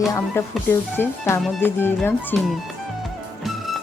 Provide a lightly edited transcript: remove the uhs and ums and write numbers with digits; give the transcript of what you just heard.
আমটা ফুটে উঠছে, তার মধ্যে দিয়ে দিলাম চিনি।